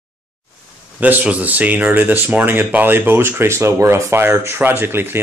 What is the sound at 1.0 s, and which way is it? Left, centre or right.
Speech, centre.